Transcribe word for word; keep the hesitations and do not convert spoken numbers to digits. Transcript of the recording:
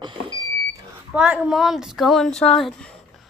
Right, come on, let's go inside.